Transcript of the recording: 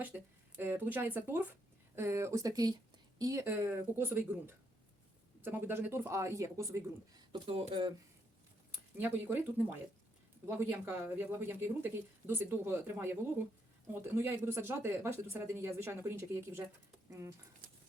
Бачите, получається торф ось такий і кокосовий ґрунт. Це, мабуть, навіть не торф, а є кокосовий ґрунт. Тобто ніякої кори тут немає. Влагоємкий ґрунт, який досить довго тримає вологу. От, ну я як буду саджати, бачите, тут всередині є, звичайно, корінчики, які вже.